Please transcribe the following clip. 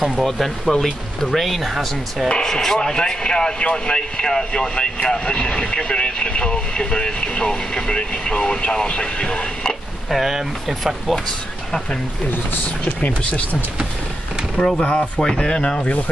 On board then. Well, the rain hasn't subsided. Yacht 9 cat, Yacht 9 cat, Yacht 9 cat. This is Kakubin Range Control, Kakubin Range Control, Kakubin Range Control, Channel 60 over. In fact, what's happened is it's just been persistent. We're over halfway there now. If you look